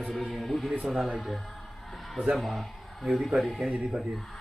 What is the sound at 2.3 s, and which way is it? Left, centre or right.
Speech, centre.